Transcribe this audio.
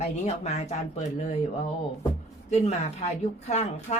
บนี้ออกมาอาจารย์เปิดเลยโอ้ขึ้นมาพายุคลั่งคลั่ง